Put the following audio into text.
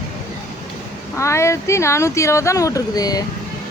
1420 தானே போட்டிருக்குது.